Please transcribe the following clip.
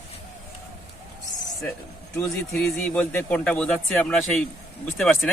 2G 3G বলতে কোনটা বোঝাচ্ছি আমরা সেই বুঝতে পারছি না।